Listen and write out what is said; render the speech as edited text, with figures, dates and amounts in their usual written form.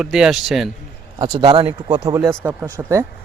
দিয়ে আসছেন। আচ্ছা দাঁড়ান, একটু কথা বলি আজকে আপনার সাথে।